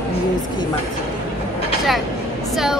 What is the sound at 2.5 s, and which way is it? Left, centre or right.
Speech, centre.